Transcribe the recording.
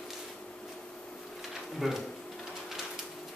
Б.